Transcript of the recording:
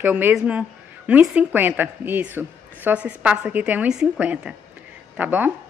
Que é o mesmo 1,50, isso. Só esse espaço aqui tem 1,50, tá bom?